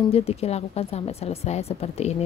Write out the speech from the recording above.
Lanjut dilakukan sampai selesai seperti ini.